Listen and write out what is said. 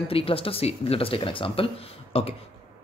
3 clusters. See, let us take an example. Okay.